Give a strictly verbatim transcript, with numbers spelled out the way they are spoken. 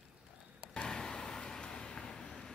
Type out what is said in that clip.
(no speech)